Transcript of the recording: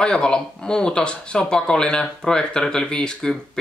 Ajovalon muutos, se on pakollinen, projektorit oli 50.